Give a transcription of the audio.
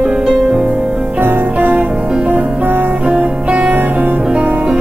(no speech)